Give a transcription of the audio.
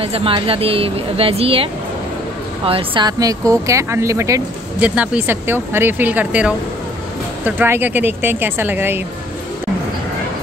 हमारे साथ ये वेजी है और साथ में कोक है अनलिमिटेड, जितना पी सकते हो, रिफिल करते रहो। तो ट्राई करके देखते हैं कैसा लग रहा है ये।